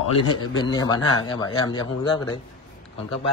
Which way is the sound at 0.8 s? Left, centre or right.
Centre.